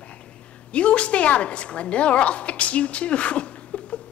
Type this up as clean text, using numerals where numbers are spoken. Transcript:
You stay out of this, Glenda, or I'll fix you too.